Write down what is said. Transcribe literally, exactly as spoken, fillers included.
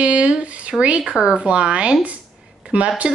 Two, three curved lines, come up to